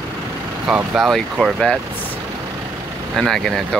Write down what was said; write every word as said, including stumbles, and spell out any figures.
Called Valley Corvettes. I'm not gonna go.